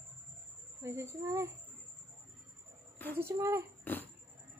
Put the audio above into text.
Mau cuci maleh. Mau cuci maleh.